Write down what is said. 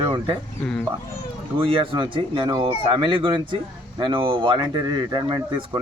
ఉంటే 2 ఇయర్స్ నుంచి నేను ఫ్యామిలీ గురించి నేను వాలంటరీ రిటైర్మెంట్ తీసుకుని.